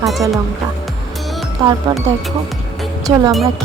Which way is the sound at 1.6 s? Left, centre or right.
Centre.